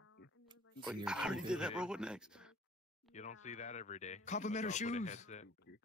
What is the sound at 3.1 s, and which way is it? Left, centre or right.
A man's voice, left.